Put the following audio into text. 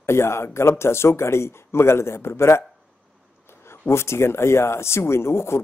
Ayaa galabta soo gaadhay magaalada Berbera. Wafdigan ayaa si weyn ugu.